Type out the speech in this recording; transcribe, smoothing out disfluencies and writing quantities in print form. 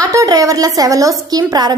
Auto డ్రైవర్ల సేవలో scheme.